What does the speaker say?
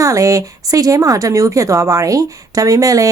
ကလည်းစိတ်ထဲမှာတမျိုးဖြစ်သွားပါတယ်။ဒါပေမဲ့လည်း